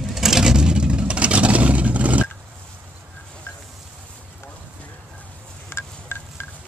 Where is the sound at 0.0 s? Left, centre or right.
Centre; by 2.2 s right.